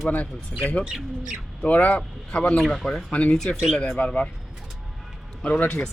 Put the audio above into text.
বানায় ফেলছে। যাই হোক, তো ওরা খাবার নোংরা করে, মানে নিচে ফেলে দেয় বারবার, আর ওরা ঠিক আছে।